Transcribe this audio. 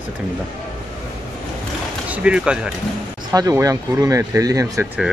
세트입니다. 11일까지 할인. 사주 오양 구름의 델리햄 세트.